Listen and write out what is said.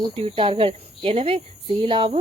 மூட்டிவிட்டார்கள். எனவே சீலாவும்